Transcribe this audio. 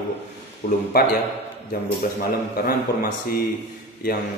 24 ya, jam 12 malam, karena informasi yang